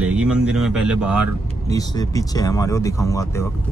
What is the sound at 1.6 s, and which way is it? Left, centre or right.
Speech, centre.